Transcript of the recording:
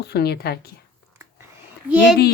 Olsun yeter ki. 7.